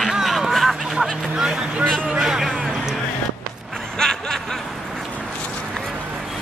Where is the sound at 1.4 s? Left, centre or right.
Centre.